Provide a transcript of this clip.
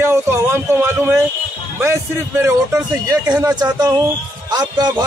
वो तो अवाम को मालूम है। मैं सिर्फ मेरे वोटर से ये कहना चाहता हूँ, आपका।